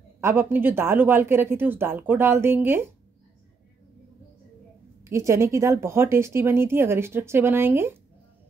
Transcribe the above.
अब अपनी जो दाल उबाल के रखी थी उस दाल को डाल देंगे। ये चने की दाल बहुत टेस्टी बनी थी अगर इस ट्रिक से बनाएंगे।